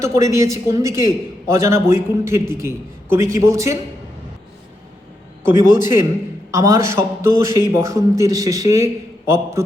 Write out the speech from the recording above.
করে দিয়েছে কোন দিকে? অজানা বৈকুণ্ঠের দিকে। কবি কি বলছেন? কবি বলছেন, আমার শব্দ সেই বসন্তের শেষে।